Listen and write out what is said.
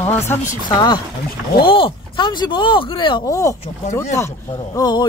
34. 35. 오, 35. 그래요. 오, 좋다. 똑바로.